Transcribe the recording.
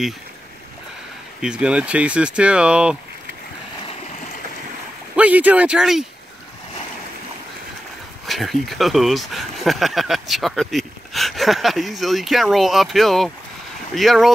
He's gonna chase his tail. What are you doing, Charlie? There he goes. Charlie. You can't roll uphill. You gotta roll.